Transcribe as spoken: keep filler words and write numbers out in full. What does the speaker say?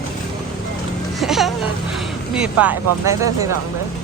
มีป้ายพร้อมได้เด้อพี่น้องเด้อ.